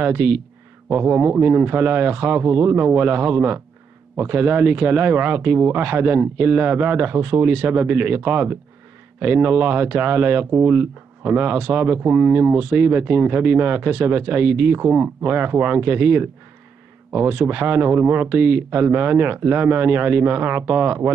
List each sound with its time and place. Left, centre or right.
0.0 s speech: right